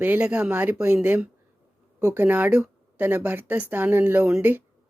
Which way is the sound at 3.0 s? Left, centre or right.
Right.